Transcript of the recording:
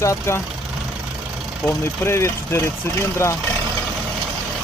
Повний привід, 4 циліндра.